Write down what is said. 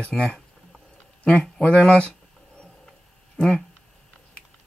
ですね。ね、おはようございます。ね。